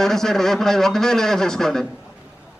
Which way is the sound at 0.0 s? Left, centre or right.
Centre.